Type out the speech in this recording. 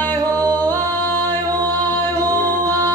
Ho, I, ho, I, ho.